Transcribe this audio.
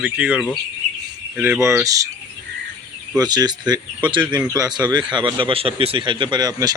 বিক্রি করব। এদের বয়স 25 দিন প্লাস হবে। খাবার দাবার সব কিছুই খাইতে পারে। আপনি।